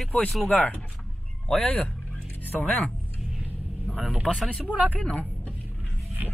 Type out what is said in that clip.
Ficou esse lugar. Olha aí, ó. Vocês estão vendo? Não, eu não vou passar nesse buraco aí não. Vou